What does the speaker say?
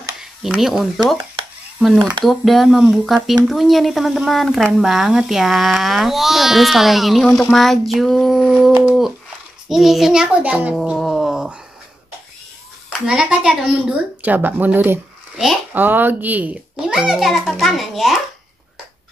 Ini untuk menutup dan membuka pintunya nih teman-teman. Keren banget ya. Wow. Terus kalau yang ini untuk maju. Ini sini aku udah ngerti. Gimana kak cara mundur? Coba mundurin. Oh gitu. Gimana cara ke kanan ya?